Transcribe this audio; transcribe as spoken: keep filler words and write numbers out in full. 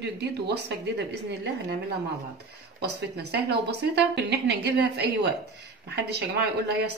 جديد ووصفه جديدة بإذن الله هنعملها مع بعض. وصفتنا سهلة وبسيطة ان إحنا نجيبها في اي وقت، محدش يا جماعة يقول هي.